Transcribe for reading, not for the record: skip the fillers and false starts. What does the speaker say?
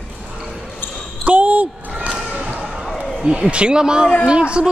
Go！你停了吗？你是不？